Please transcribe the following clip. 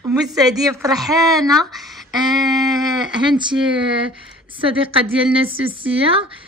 ام السعديه فرحانة. هانتي الصديقة ديالنا السوسيه.